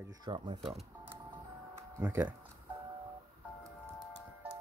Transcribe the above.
I just dropped my phone. Okay.